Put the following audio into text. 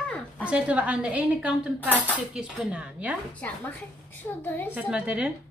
Dan zetten we aan de ene kant een paar stukjes banaan, ja? Ja, mag ik zo erin Zet maar erin.